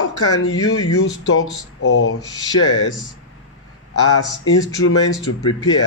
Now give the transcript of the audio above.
How can you use stocks or shares as instruments to prepare?